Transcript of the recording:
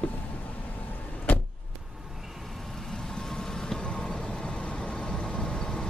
(no speech)